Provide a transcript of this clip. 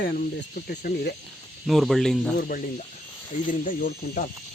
ನಮ್ಮದು ಎಕ್ಸ್ಪೆಕ್ಟೇಷನ್ ಇದೆ. 100 ಬಳ್ಳಿಯಿಂದ. 100 ಬಳ್ಳಿಯಿಂದ 5ರಿಂದ 7 ಕ್ವಿಂಟಾಲ್.